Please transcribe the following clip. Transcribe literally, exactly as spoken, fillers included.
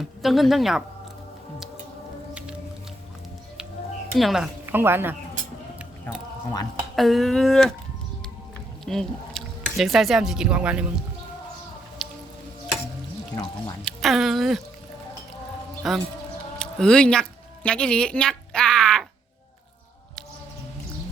ต้องเงินต้องหยาบอิหยังล่ะของหวานน่ะ เจ้าของหวาน เอออืมเด็กไส้แซมสิกินของหวานเลยมึง พี่น้องของหวาน เออเออเฮ้ยยักยักอีหลียักอ่า